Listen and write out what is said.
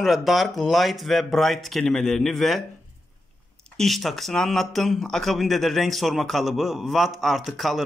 Dark, light ve bright kelimelerini ve iş takısını anlattım. Akabinde de renk sorma kalıbı what artı color.